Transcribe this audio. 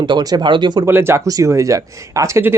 তখন সে ভারতীয় ফুটবলে যা খুশি হয়ে যাক। আজকে যদি